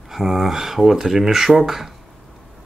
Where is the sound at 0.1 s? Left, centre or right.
Centre.